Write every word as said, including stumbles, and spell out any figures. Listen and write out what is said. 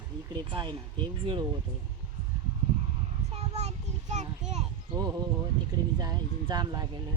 इकडे पाय ना, ते वेळ होतो. हो हो हो तिकडे बी जा जाम लागेल.